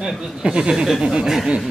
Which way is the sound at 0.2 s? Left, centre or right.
Centre.